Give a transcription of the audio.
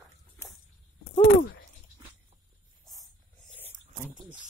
Whew.